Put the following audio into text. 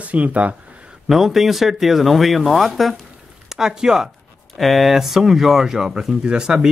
Assim, tá? Não tenho certeza, não veio nota. Aqui, ó, é São Jorge, ó, pra quem quiser saber.